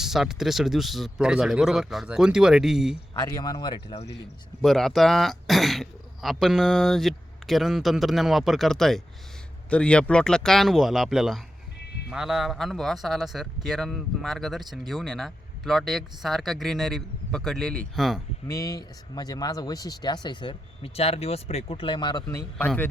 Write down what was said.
60-63 दिवस प्लॉट झालाय, बरोबर? प्लॉट. कोणती व्हरायटी? आर्यमान व्हरायटी लावलेली मी सर. बरं, आता आपण जे केरन तंत्रज्ञान वापर करताय, तर या प्लॉटला काय अनुभव आला आपल्याला? मला अनुभव असा आला सर, केरन मार्गदर्शन घेऊन आहे ना, प्लॉट एक सारखा ग्रीनरी पकडलेली. मी म्हणजे माझं वैशिष्ट्य असं आहे सर, मी 4 दिवस स्प्रे कुठलाही मारत नाही, पाचव्या.